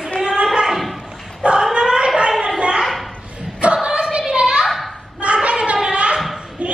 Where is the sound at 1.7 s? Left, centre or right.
Right.